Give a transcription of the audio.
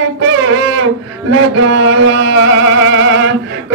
को लगाया।